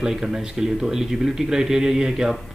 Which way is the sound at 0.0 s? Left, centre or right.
Centre.